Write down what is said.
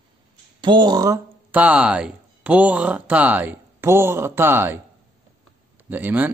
Portail، portail، portail. دائما.